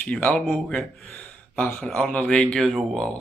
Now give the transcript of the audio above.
Misschien wel mogen. Maar een ander drinken zoals.